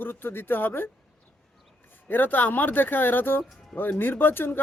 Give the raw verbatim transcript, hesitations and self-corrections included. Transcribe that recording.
গুরুত্ব দিতে হবে। এরা তো আমার দেখা, এরা তো নির্বাচন।